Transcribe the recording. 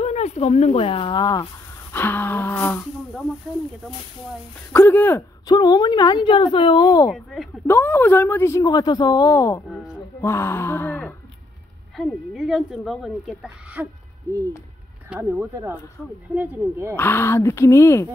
표현할 수가 없는 거야. 아. 지금 너무 사는 게 너무 좋아요. 그러게 저는 어머님이 아닌 줄 알았어요. 너무 젊어지신 것 같아서. 와. 이거를 한 1년쯤 먹으니까 딱 이 감이 오더라고. 속이 편해지는 게. 아, 느낌이?